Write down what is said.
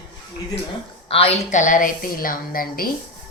Oil colour అయితే ఇలా ఉందండి.